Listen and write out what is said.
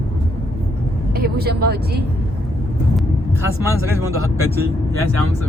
हे भूषण भाऊजी. खास माणसं कशी म्हणतो हक्काची, या अशी आमचं.